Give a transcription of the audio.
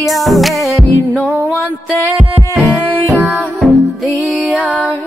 Already know one thing. The earth.